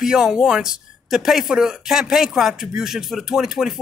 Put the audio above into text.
on warrants to pay for the campaign contributions for the 2024